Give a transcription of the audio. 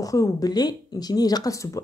Belli nekkini ilaq ad ssewweɣ.